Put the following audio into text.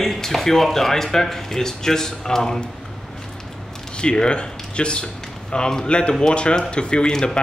To fill up the ice bag is just here, just let the water to fill in the bag.